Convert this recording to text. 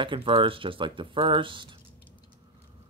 Second verse, just like the first.